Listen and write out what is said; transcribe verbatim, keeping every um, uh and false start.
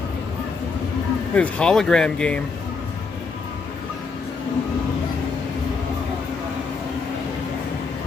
This hologram game.